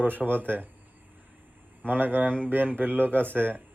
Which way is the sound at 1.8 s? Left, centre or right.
Right.